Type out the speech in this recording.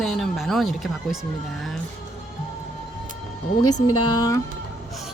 10,000원 이렇게 받고 있습니다. 먹어보겠습니다.